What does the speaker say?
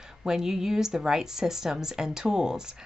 when you use the right systems and tools.